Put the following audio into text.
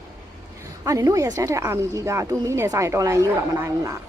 အာနင်တို့ရဲ့ Standard Army ကြီးကတူမီနဲ့စတဲ့တော်လန်ရေးကိုတော့မနိုင်ဘူးလား။